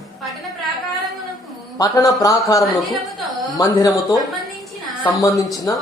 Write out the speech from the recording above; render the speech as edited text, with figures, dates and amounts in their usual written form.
పట్టణ ప్రాకారమునకు పట్టణ ప్రాకారమునకు మందిరముతో మందిరముతో సంబంధించిన.